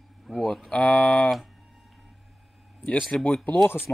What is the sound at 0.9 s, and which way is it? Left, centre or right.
Speech, left.